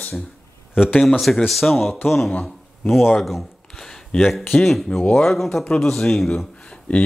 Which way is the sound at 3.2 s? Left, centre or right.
Centre.